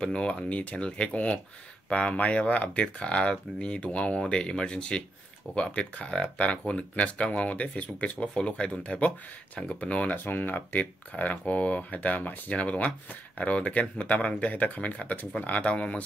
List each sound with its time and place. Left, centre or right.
0.0 s speech: left
10.1 s speech: left